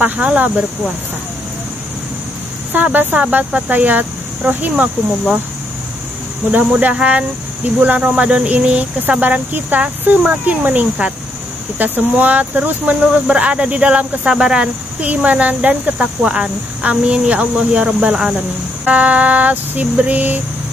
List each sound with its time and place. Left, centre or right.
0.0 s speech: right
2.7 s speech: right
6.5 s speech: right
18.9 s speech: right